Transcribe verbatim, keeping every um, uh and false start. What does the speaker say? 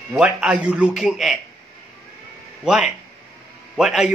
What are you looking at? What? What are you